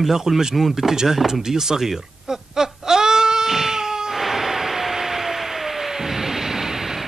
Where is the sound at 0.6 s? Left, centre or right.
Centre.